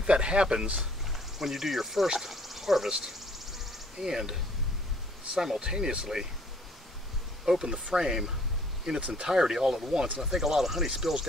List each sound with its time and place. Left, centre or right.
0.0 s speech: right
1.1 s speech: centre
2.9 s insect: centre
4.0 s speech: centre
7.4 s speech: centre